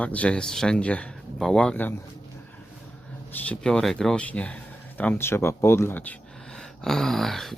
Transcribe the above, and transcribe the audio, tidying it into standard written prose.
Także jest wszędzie bałagan. Szczypiorek rośnie, tam trzeba podlać. Ach,